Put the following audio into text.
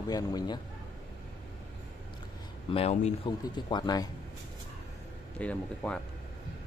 Ven của mình nhé. Mèo Min không thích cái quạt này. Đây là một cái quạt.